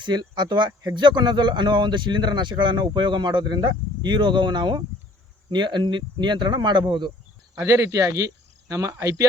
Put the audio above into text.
ಅಥವಾ ಹೆಕ್ಸಾಕೊನಜೋಲ್ ಅನ್ನುವ ಒಂದು ಶಿಲೀಂಧ್ರನಾಶಕಗಳನ್ನು ಉಪಯೋಗ ಮಾಡೋದ್ರಿಂದ ಈ ರೋಗವು ನಾವು ನಿಯಂತ್ರಣ ಮಾಡಬಹುದು. ಅದೇ ರೀತಿಯಾಗಿ ನಮ್ಮ IPL.